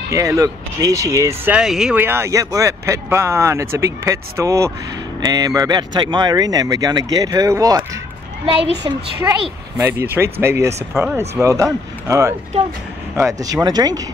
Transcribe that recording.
Yeah, look, here she is. So here we are. Yep, we're at Petbarn. It's a big pet store, and we're about to take Maya in, and we're going to get her what? Maybe some treats. Maybe a treats, maybe a surprise. Well done. All right. Go. All right, does she want a drink?